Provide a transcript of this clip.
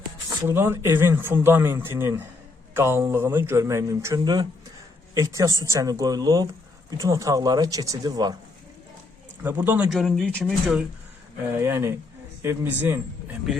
Buradan evin fundamentinin qalınlığını görmək mümkündür. Ehtiyat su çəni qoyulub, bütün otaqlara keçidi var. Və buradan da göründüyü kimi yəni evimizin birinci